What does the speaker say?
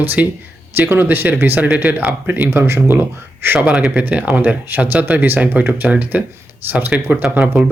বলছি, যে কোনো দেশের visa related update ইনফরমেশনগুলো সবার আগে পেতে আমাদের সাজ্জাদ ভাই ভিসা ইনফো ইউটিউব চ্যানেলটিতে সাবস্ক্রাইব করতে আপনারা ভুলবেন।